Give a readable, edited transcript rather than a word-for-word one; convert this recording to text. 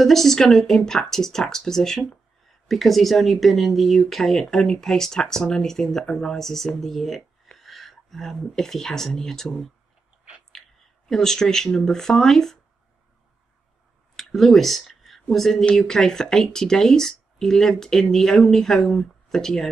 So this is going to impact his tax position because he's only been in the UK and only pays tax on anything that arises in the year, if he has any at all. Illustration number 5. Lewis was in the UK for 80 days. He lived in the only home that he